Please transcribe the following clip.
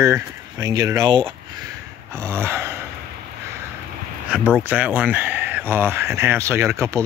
If I can get it out. I broke that one in half, so I got a couple of